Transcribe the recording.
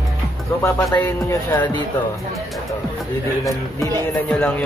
So, papatayin nyo siya dito. Ito, didiinan nyo lang.